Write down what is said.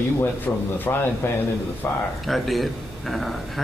You went from the frying pan into the fire. I did.